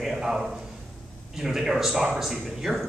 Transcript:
About, you know, the aristocracy, but you're